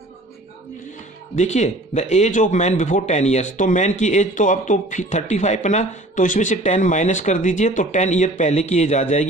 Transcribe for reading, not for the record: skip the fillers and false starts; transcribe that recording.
देखिए the age of man before 10 years, तो man की एज तो अब तो 35 है ना, तो इसमें से 10 माइनस कर दीजिए तो 10 ईयर पहले की एज आ जाएगी।